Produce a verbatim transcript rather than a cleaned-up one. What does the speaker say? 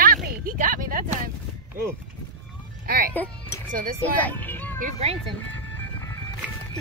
Got me. He got me that time. Oh. All right. So this one, here's Branson.